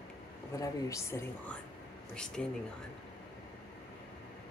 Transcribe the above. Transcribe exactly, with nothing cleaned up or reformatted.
Whatever you're sitting on or standing on.